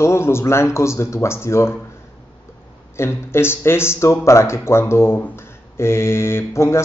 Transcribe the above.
Todos los blancos de tu bastidor. Es esto para que cuando pongas